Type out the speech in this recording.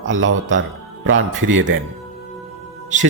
আল্লাহ তার প্রাণ ফিরিয়ে দেন। সে।